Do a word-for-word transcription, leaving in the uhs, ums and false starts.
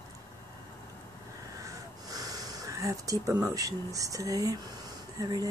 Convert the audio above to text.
I have deep emotions today, every day.